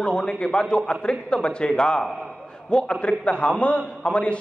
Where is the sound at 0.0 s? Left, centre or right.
Centre.